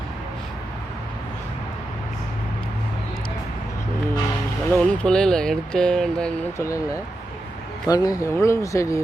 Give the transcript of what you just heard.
ஆனால் ஒன்றும் சொல்லலை, எடுக்க வேண்டாம்னு சொல்லலை. பாருங்கள் எவ்வளவு செடி.